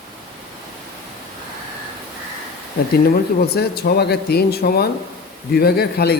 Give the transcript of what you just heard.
3 নম্বর কি বলছে? 6 ভাগের 3 সমান 2 ভাগের খালি।